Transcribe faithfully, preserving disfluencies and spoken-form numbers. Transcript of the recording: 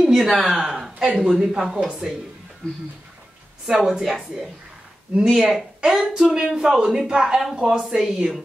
Nyinaa ɛde onipa kɔ ɔsɛeɛ mu. Sɛ wote aseɛ, neɛ ɛntumi mfa onipa nkɔ ɔsɛeɛ mu.